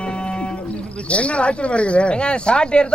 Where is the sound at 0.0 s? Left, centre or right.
Left.